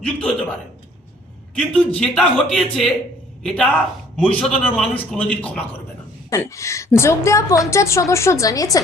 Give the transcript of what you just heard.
যুক্ত হতে পারে, কিন্তু যেটা ঘটিয়েছে এটা মহিষাদলের মানুষ কোনোদিন ক্ষমা করবে না। যোগ দেওয়া পঞ্চায়েত সদস্য জানিয়েছেন।